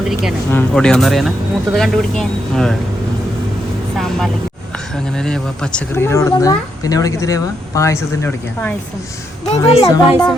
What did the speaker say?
ഓടിയോന്നറിയാനാ? മൂത്തത് കണ്ടുപിടിക്കാൻ. അതെ. സാമ്പാറിലേക്ക്. അങ്ങനെ രേവ പച്ചക്കറിയുടെ അവിടെ നിന്ന് പിന്നെ എവിടേക്ക് രേവ? പായസത്തിന്റെ എവിടേക്കാ? പായസം. പായസം.